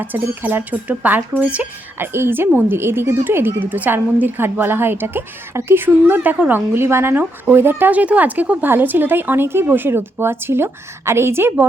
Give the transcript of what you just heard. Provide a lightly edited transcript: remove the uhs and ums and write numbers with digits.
বাচ্চাদের খেলার ছোট্ট পার্ক রয়েছে। আর এই যে মন্দির, এদিকে দুটো এদিকে দুটো, চার মন্দির ঘাট বলা হয় এটাকে। আর কি সুন্দর দেখো রঙ্গোলি বানানো। ওয়েদারটাও যেহেতু আজকে খুব ভালো ছিল, তাই অনেকেই বসে রোদ পোয়াচ্ছিল। আর এই যে বড়।